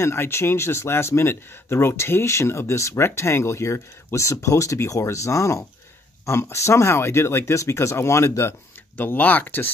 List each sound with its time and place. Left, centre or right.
0.0 s speech: left